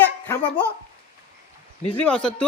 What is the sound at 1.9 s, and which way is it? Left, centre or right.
Speech, centre.